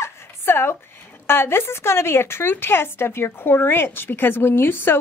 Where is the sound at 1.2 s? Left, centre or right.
Left.